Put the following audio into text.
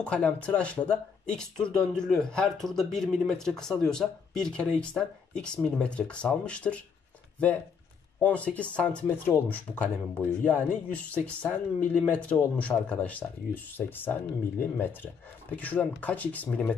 Bu kalem tıraşla da x tur döndürülüyor. Her turda 1 milimetre kısalıyorsa 1 kere x'ten x milimetre kısalmıştır. Ve 18 santimetre olmuş bu kalemin boyu. Yani 180 milimetre olmuş arkadaşlar. 180 milimetre. Peki şuradan kaç x milimetre?